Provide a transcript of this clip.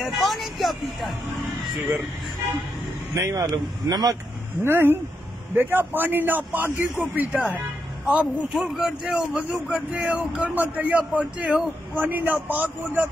पानी क्या पीता है? शुगर नहीं मालूम। नमक? नहीं बेटा, पानी नापाकी को पीता है। आप गुस्ल करते हो, वजू करते हो, कलमा तैयबा पढ़ते हो, पानी नापाक हो जाता।